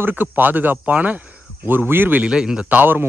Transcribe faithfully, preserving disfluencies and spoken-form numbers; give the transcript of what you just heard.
அளவிற்கு பாதுகாப்பான ஒரு உயிர்வெளியில் இந்த தாவரமும்.